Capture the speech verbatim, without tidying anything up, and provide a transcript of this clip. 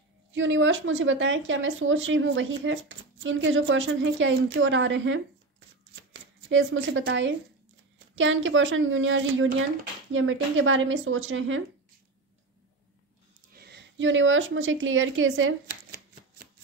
Universe मुझे बताएं, क्या मैं सोच रही हूँ वही है? इनके जो पर्सन हैं क्या इनकी ओर आ रहे हैं? प्लीज़ मुझे बताएं, क्या इनके person union, reunion या मीटिंग के बारे में सोच रहे हैं? यूनिवर्स मुझे क्लियर कीजिए।